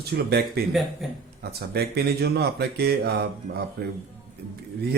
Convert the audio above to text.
ছিল back pain. Back pain. আচ্ছা, back পেনের জন্য আপনাকে আপনি।